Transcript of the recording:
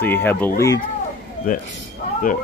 Have believed that the